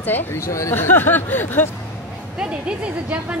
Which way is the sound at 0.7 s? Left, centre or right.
Left.